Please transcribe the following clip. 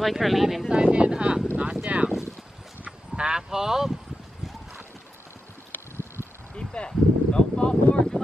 Like her leaning. Inside hand up, not down. Half halt. Keep it. Don't fall forward.